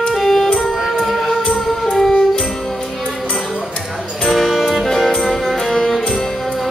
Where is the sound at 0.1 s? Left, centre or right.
Centre.